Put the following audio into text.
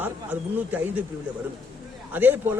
அது 305 பிரிவில் வரும். அதே போல.